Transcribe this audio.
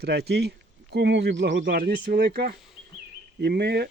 Третій. Кумові благодарність велика. І ми.